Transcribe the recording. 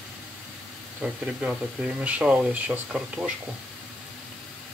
Так, ребята, перемешал я сейчас картошку.